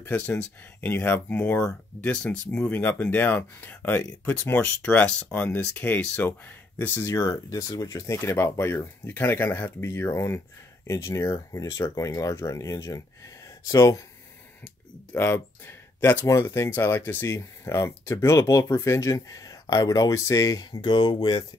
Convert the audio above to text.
Pistons and you have more distance moving up and down, it puts more stress on this case. So this is what you're thinking about by your, you kind of have to be your own engineer when you start going larger on the engine. So that's one of the things I like to see. To build a bulletproof engine, I would always say go with